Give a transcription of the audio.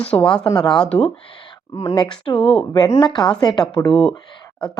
సువాసన రాదు. నెక్స్ట్ వెన్న కాసేటప్పుడు.